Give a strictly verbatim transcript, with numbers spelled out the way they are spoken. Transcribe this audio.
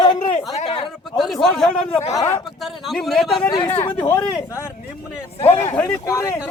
ಅನ್ರಿ, ಅವ್ರಿಗೆ ಹೋಗಿ ಹೇಳನ್ರಪ್ಪ. ನಿಮ್ ನೇತಾಗ ನೀವು ಇಷ್ಟು ಮಂದಿ ಹೋರಿ, ಹೋಗಿ ಧರಣಿ ಕೂಡ್ರಿ.